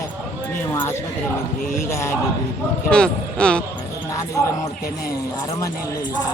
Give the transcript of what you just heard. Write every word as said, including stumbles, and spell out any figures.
ನೀವು ಆಸ್ಪತ್ರೆಯಲ್ಲಿದ್ರಿ, ಈಗ ಹೇಗಿದ್ರಿ? ಹಾಂ ಹಾಂ. ನಾನೀಗ ನೋಡ್ತೇನೆ, ಅರಮನೆಯಲ್ಲಿಲ್ಲ.